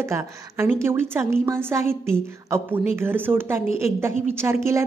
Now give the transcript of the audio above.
का? आणि केवढी चांगली माणसं आहेत ती. अप्पूने घर सोडताना एकदाही विचार केला.